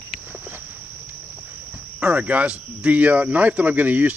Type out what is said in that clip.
All right, guys, the knife that I'm going to use